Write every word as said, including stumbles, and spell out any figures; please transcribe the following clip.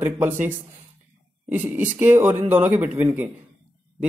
triple six, इस, इसके और इन दोनों के बिटवीन के।